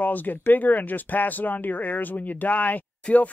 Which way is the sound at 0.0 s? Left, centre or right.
Left.